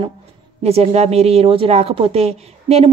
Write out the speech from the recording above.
నిజంగా మీరు ఈరోజు రాకపోతే నేను